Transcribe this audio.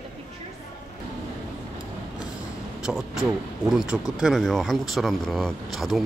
저쪽 오른쪽 끝에는요, 한국 사람들은 자동.